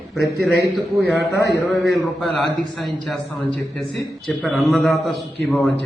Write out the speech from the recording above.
ప్రతి రైతుకు ఏటా 20,000 రూపాయల ఆర్థిక సాయం చేస్తామని చెప్పేసి చెప్పారు. అన్నదాత సుఖీభవ అని.